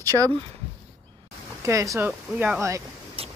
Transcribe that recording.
Chub. Okay, so we got like